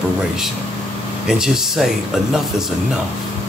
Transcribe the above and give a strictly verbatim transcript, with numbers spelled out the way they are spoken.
And just say enough is enough.